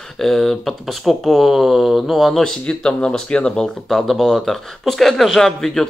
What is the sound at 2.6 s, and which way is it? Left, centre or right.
Speech, left.